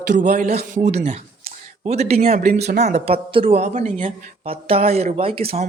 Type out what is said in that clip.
10 ரூபாயில் ஊதுங்க. ஊதிட்டீங்க அப்படின்னு சொன்னால் அந்த 10 ரூபாவை நீங்கள் 10,000 ரூபாய்க்கு சமம்.